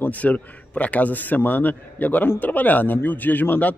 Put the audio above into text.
Aconteceram por acaso essa semana. E agora vamos trabalhar, né? 1000 dias de mandato.